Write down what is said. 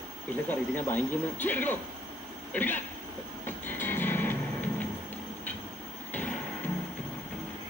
ഇല്ല സാർ, ഇത് ഞാൻ ബാങ്കിൽ നിന്ന്. എടുക്കണോ? എടുക്കാൻ.